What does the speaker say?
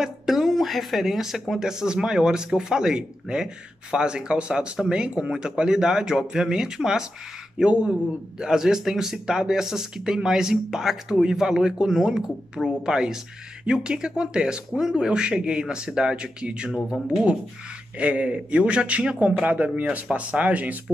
É tão referência quanto essas maiores que eu falei, né? Fazem calçados também com muita qualidade, obviamente, mas eu às vezes tenho citado essas que têm mais impacto e valor econômico para o país. E o que que acontece? Quando eu cheguei na cidade aqui de Novo Hamburgo, eu já tinha comprado as minhas passagens.